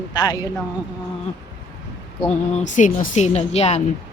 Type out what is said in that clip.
Tayo ng kung sino-sino diyan.